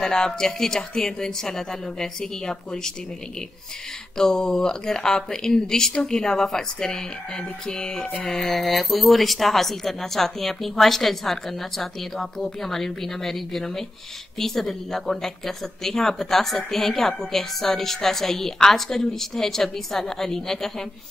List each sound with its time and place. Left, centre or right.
0.0 s speech: centre
4.2 s speech: centre